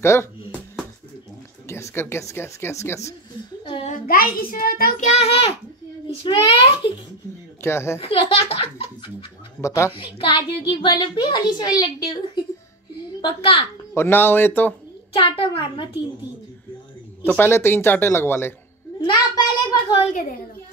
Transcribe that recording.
कर, गेस कर, guess guess guess guess. Guys इसमें बताओ क्या है? इसमें क्या है बता। काजू की बर्फी और इसमें लड्डू। पक्का। और ना हुए तो चाटा मारना तीन तीन। तो पहले तीन चाटे लगवा ले। ना, पहले एक बार खोल के देख लो।